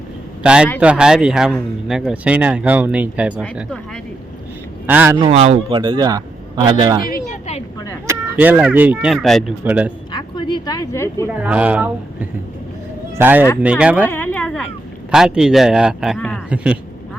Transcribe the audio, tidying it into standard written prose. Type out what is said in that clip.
Tight તો હારી હામું, નકર છેણા ઘઉં નહીં થાય પાછા. તો હારી. આ નું આવવું પડે જો આ વાદળા. જેવી ક્યાં ટાઈટ પડે? પેલા જેવી ક્યાં ટાઈટ પડે? આખો દી ટાઈટ રહેતી. હા, જાય જ નહીં કા ભાઈ? હાલ્યા જાય. થાકી જાય. હા, થાકા.